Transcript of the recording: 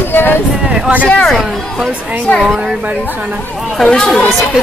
Okay. Oh, I got this on a close angle, and everybody's trying to pose for this picture.